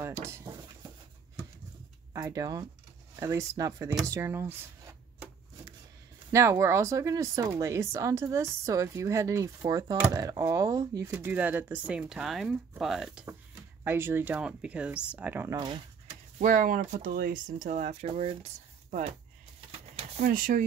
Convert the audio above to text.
But I don't, at least not for these journals. Now, we're also going to sew lace onto this, so if you had any forethought at all, you could do that at the same time, but I usually don't because I don't know where I want to put the lace until afterwards. But I'm going to show you.